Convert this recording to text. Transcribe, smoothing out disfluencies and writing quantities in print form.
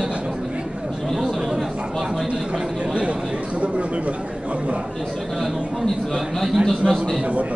中ですね、皆様お集まりいただきましてどうもありがとうございます。それから本日は来賓としまして、